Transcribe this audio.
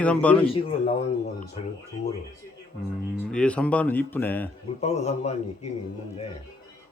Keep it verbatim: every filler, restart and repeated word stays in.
삼반은 이런 식으로 나오는 건 별로 드물어. 음, 얘 삼반은 이쁘네. 물방울 산반이 있긴 있는데.